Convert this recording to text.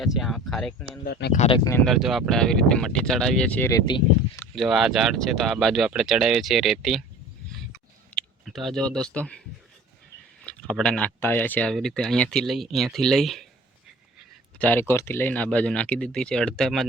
છે આ ખારેકની અંદર ને ખારેકની અંદર જો આપણે આવી રીતે મટી ચડાવીએ છીએ રેતી. જો આ ઝાડ છે તો આ બાજુ આપણે ચડાવીએ છીએ રેતી. તો આ જો દોસ્તો, આપણે નાખતા આવ્યા છીએ આવી રીતે, અહીંયાથી લઈ, અહીંયાથી લઈ, ચારેકોરથી લઈને આ બાજુ નાખી દીધી છે અડધામાં.